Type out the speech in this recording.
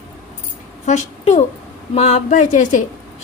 First మా అబ్బాయి చేసే.